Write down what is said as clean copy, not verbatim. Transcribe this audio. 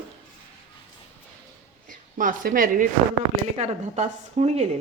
मासे मॅरिनेट करून आपल्याला एक अर्धा तास होऊन गेलेले.